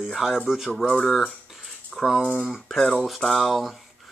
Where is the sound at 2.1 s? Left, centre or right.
Centre.